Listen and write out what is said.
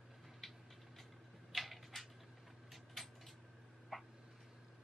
(no speech)